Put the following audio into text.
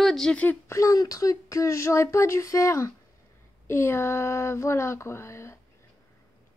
J'ai fait plein de trucs que j'aurais pas dû faire. Et voilà quoi.